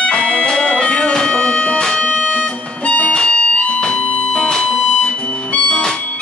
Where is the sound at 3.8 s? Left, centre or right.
Centre.